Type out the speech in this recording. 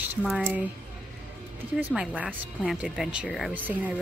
I think it was my last plant adventure. I was saying I